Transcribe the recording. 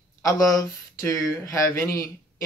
I'd love to have any